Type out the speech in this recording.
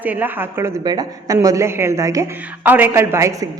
ಎಲ್ಲ ಹಾಕೊಳ್ಳೋದು ಬೇಡ. ನಾನು ಮೊದಲೇ ಹೇಳ್ದಾಗೆ ಅವರೆಕಾಳು ಬಾಯಿಗೆ ಸಿಗಬಾರ್ದು.